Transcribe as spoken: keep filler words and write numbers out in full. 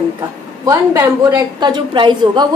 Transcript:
का। One bamboo rack का जो प्राइस होगा वो।